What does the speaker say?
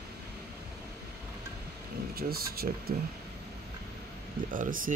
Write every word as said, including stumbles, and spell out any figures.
Just check the, the R C.